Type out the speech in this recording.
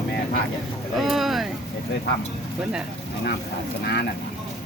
แม่พาเฮ็ด โอ้ย เฮ็ดเลยทำ เพิ่นน่ะ ในนามศาสนานั่น